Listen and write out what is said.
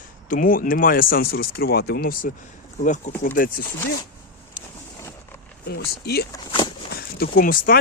Тому немає сенсу розкривати. Воно все легко кладеться сюди. Ось. І в такому стані.